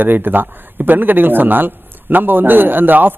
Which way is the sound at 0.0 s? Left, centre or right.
Right.